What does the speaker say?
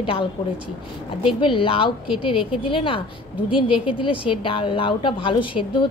ডাল করেছি। আর দেখবে লাউ কেটে রেখে দিলে না, দুদিন রেখে দিলে সে ডাল লাউটা ভালো সেদ্ধ।